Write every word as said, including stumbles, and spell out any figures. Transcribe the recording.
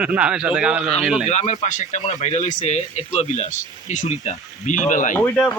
নামের সাথে কামের কোনো মিল নাই। গ্রামের পাশে একটা মনে ভাইরাল হইছে একুয়া বিলাস কেশুরিতা বিল বেলাই। ওইটা।